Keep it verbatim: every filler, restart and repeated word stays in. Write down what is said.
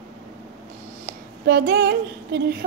بعدين بنحط.